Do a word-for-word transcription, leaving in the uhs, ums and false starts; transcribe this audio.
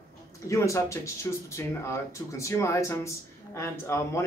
Human subjects choose between uh, two consumer items and uh, monitor.